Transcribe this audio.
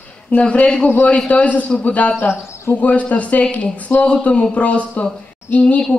Навред говори той за свободата, поглъща всеки, словото му просто и никога.